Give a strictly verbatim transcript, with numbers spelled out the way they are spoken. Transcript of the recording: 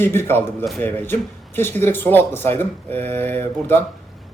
bir kaldı burada F V'cim. Keşke direkt sola atlasaydım. Ee, buradan.